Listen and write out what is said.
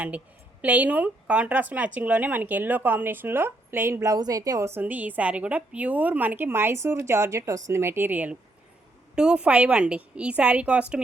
అండి. Plain contrast మ్యాచింగ్లోనే మనకి yellow కాంబినేషన్లో ప్లెయిన్ బ్లౌజ్ అయితే వస్తుంది. ఈ శారీ కూడా ప్యూర్ మనకి మైసూర్ జార్జెట్ వస్తుంది మెటీరియల్. 25 అండి ఈ శారీ కాస్ట్.